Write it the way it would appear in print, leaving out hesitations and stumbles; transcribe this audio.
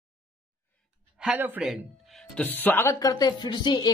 Hello friend, तो स्वागत करते हैं फिर से।